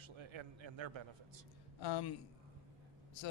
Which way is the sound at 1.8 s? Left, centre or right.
Left.